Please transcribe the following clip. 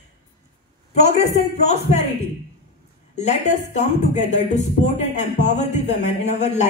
Progress and prosperity. Let us come together to support and empower the women in our life.